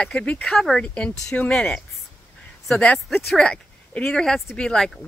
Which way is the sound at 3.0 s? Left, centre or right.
Centre.